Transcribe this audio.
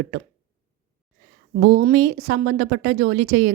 കിട്ടും. ഭൂമി സംബന്ധപ്പെട്ട ജോലി ചെയ്യുന്ന.